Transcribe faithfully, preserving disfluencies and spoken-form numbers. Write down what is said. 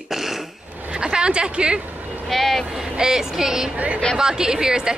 I found Deku. Hey, it's Katie. Yeah, well, Katie here is Deku.